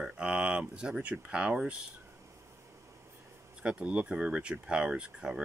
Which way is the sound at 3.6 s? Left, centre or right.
Centre.